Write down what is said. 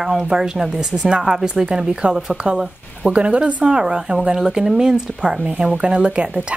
Our own version of this. It's not obviously going to be color for color. We're going to go to Zara and we're going to look in the men's department and we're going to look at the